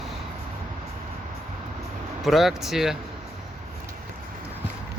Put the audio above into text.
Проекція.